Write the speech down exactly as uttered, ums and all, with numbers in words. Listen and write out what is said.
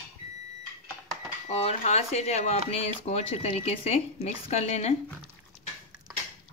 और हाथ से जो है वो आपने इसको अच्छे तरीके से मिक्स कर लेना है।